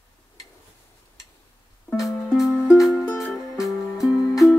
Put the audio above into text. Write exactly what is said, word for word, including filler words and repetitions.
(no speech)